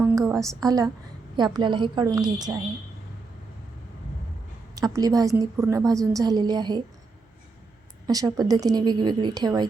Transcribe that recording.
खमंग वास आला की आपल्याला हे काढून घ्यायचं आहे. आपली भाजणी पूर्ण भाजून झालेली आहे. अशा पद्धतीने वेगवेगळी ठेवायची.